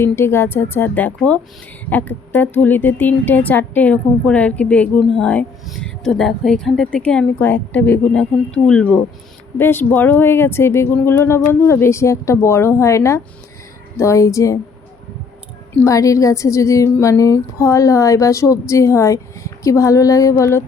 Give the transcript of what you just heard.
তিনটে গাছ আছে। আর দেখো এক একটা থলিতে তিনটে চারটে এরকম করে আর কি বেগুন হয়। তো দেখো এখানটা থেকে আমি কয়েকটা বেগুন এখন তুলবো। বেশ বড় হয়ে গেছে এই বেগুনগুলো না বন্ধুরা, বেশি একটা বড় হয় না। তো এই যে বাড়ির গাছে যদি মানে ফল হয় বা সবজি হয় কি ভালো লাগে বলো।